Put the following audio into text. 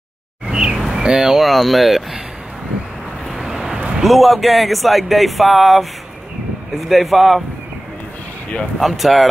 And where I'm at. Blue Up Gang, it's like day 5. Is it day 5? Yeah. I'm tired.